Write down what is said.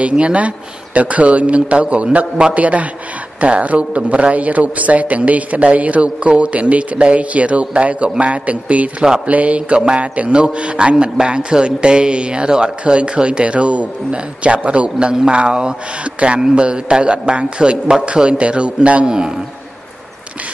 ងណា ទៅឃើញនឹងទៅក៏នឹកបត់ទៀតណា ថារូបដំរីរូបសេះទាំងនេះក្តី រូបគោទាំងនេះក្តី ជារូបដែលកុមារទាំងពីរធ្លាប់លេង កុមារទាំងនោះអញមិនបានឃើញទេ រកអត់ឃើញ ឃើញតែរូប ចាប់រូបនឹងមកកាន់មើលទៅ អត់បានឃើញបុត្រ ឃើញតែរូបនឹង។